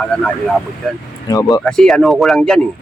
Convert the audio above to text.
Na inabot yan. Ano po? Kasi ano ko lang dyan eh.